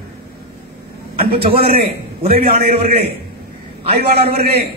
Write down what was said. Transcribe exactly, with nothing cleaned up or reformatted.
அன்பு சகோதரரே, உதவி ஆணையர் அவர்களே, ஆய்வாளர் அவர்களே.